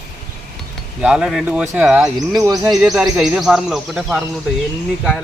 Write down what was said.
Already రెండు కోసినా కదా, ఎన్ని కోసినా ఇదే తారీఖు, ఇదే ఫార్ములా, ఒకటే ఫార్ములా ఉంటుంది. ఎన్ని కాయలు.